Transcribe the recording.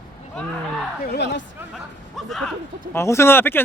얼마 안 남았어. 아, 호승아 뺏겨.